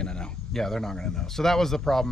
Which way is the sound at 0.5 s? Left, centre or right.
Centre.